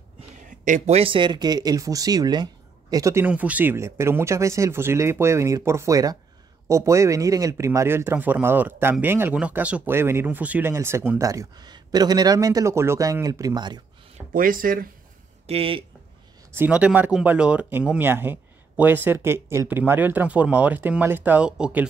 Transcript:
Puede ser que el fusible, esto tiene un fusible, pero muchas veces el fusible puede venir por fuera o puede venir en el primario del transformador. También en algunos casos puede venir un fusible en el secundario, pero generalmente lo colocan en el primario. Puede ser que si no te marca un valor en ohmiaje, puede ser que el primario del transformador esté en mal estado o que el